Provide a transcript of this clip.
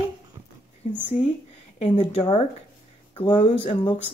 You can see in the dark, glows and looks